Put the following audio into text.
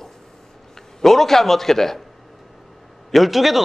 요렇게 하면 어떻게 돼? 12개도.